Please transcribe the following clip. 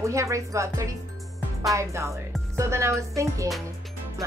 We have raised about $35. So then I was thinking,